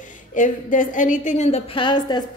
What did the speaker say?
If there's anything in the past that's